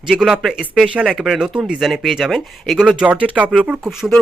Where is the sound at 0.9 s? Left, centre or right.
Right.